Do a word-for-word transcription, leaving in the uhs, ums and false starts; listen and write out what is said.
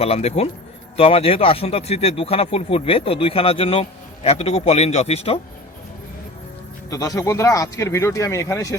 পারলাম দেখুন। তো আমার যেহেতু আসন্তা থ্রিতে দুখানা ফুল ফুটবে, তো দুইখানার জন্য এতটুকু পলিন যথেষ্ট। তো দর্শক বন্ধুরা, আজকের ভিডিওটি আমি এখানে শেষ।